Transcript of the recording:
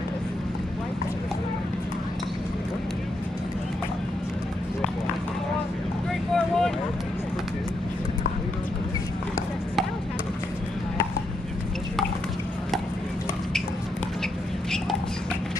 3, 4, 1.